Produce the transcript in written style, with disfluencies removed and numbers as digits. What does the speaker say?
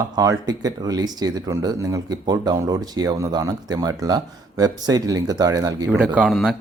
Hall ticket release ചെയ്തിട്ടുണ്ട്. നിങ്ങൾക്കിപ്പോൾ download ചെയ്യാവുന്നതാണ്. കൃത്യമായിട്ടുള്ള വെബ്സൈറ്റ് ലിങ്ക് താഴെ നൽകി. ഇവിടെ കാണുന്ന.